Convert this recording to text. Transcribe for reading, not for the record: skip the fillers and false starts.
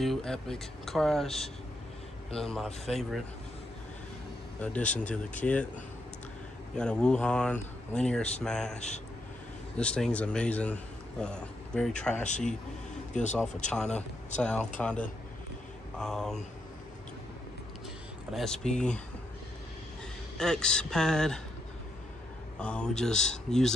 Epic Crash, and then my favorite addition to the kit, got a Wuhan Linear Smash. This thing's amazing, very trashy, gets off of China sound kinda. An SPX pad. We just use